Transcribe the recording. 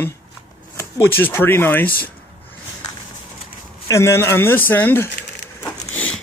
Which is pretty nice. And then on this end,